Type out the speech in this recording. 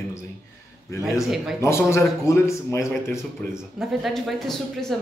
Hein? Beleza? Vai ter, Nós somos Air Coolers, mas vai ter surpresa. Na verdade, vai ter surpresa.